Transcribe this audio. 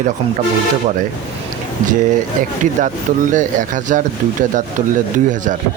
এরকমটা বলতে পারে যে একটি দাঁত তুললে 1000, দুইটা দাঁত তুললে 2000।